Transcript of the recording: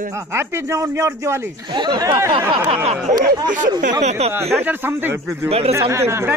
Happy New Year Diwali. Better something. Better something.